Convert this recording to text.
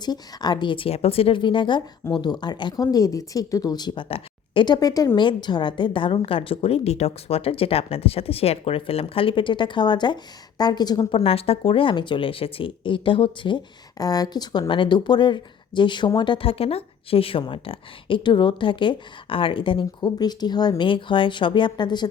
আর দিয়েছি Apple cider vinegar, মধু, আর এখন দিয়ে দিচ্ছি একটু তুলসী পাতা। এটা পেটের মেদ ঝরাতে দারুণ কার্যকরী ডিটক্স ওয়াটার, যেটা আপনাদের সাথে শেয়ার করে ফেললাম। খালি পেটে এটা খাওয়া যায়। তার কিছুক্ষণ পর নাস্তা করে আমি চলে এসেছি। এইটা হচ্ছে কিছুক্ষণ মানে দুপুরের যে সময়টা থাকে না, সেই সময়টা একটু রোদ থাকে, আর ইদানিং খুব বৃষ্টি হয়, মেঘ হয়, সবই আপনাদের সাথে।